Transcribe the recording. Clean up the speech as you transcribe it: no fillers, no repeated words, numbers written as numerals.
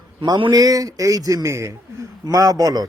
মামুনি, এই যে মেয়ে, মা বলো।